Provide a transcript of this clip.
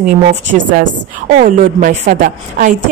Name of Jesus. Oh Lord, my Father, I